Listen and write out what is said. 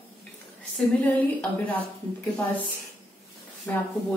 similarly अगर आपके पास, मैं आपको बोल